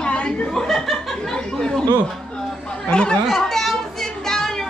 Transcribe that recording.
Oh, ano ka? Sit down, sit down. You're